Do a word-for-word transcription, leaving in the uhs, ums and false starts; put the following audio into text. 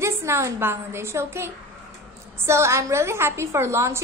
It is now in Bangladesh, okay? So I'm really happy for launching.